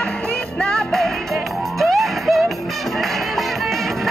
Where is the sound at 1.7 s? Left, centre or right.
Centre.